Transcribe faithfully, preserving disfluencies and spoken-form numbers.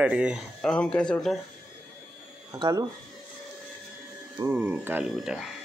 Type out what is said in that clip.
बैठ गए, अब हम कैसे उठे? हाँ कालू, हम्म कालू बेटा।